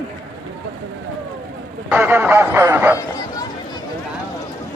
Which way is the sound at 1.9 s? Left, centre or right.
Centre.